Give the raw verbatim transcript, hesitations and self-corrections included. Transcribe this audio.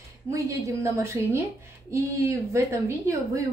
Мы едем на машине, и в этом видео вы